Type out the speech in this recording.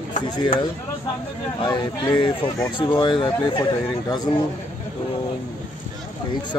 CCL. I play for Boxy Boys, I play for Daring Dozen. तो एक